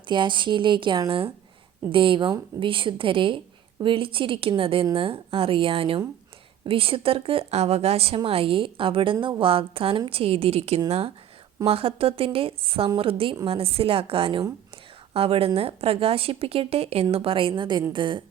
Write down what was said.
പ്രത്യാശയിലേക്കാണ് ദൈവം വിശുദ്ധരെ വിളിച്ചിരിക്കുന്നതെന്ന് അറിയാനും വിശുദ്ധർക്ക് അവകാശമായി അവിടുന്ന് വാഗ്ദാനം ചെയ്തിരിക്കുന്ന മഹത്വത്തിന്റെ സമൃദ്ധി മനസ്സിലാക്കാനും അവിടുന്ന് പ്രകാശിപ്പിക്കട്ടെ എന്നു പറയുന്നതെന്ത്?